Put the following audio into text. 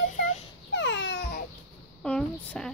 Oh, sad.